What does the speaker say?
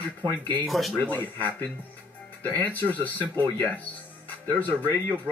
Point game really happen? The answer is a simple yes. There's a radio